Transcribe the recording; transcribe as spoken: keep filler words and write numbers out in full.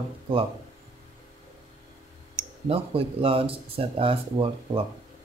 Clock. No quick launch set as word clock.